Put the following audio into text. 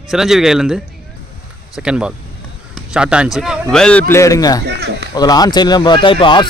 சிரஞ்சீவி கையிலேருந்து second ball ஷார்ட்டாக இருந்துச்சு. வெல் பிளேடுங்க. முதல்ல ஆன் சைட்லாம் பார்த்தா இப்போ ஆஃப்.